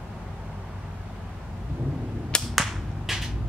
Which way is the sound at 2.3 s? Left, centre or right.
Left.